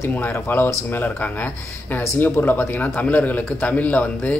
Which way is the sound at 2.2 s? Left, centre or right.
Left.